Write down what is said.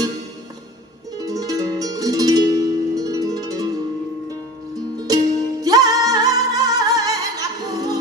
Tiene la